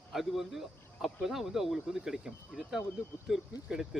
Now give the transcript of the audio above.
அது வந்து அப்போ தான் வந்து அவங்களுக்கு வந்து கிடைக்கும். இதைத்தான் வந்து புத்தருக்கு கிடைத்தது.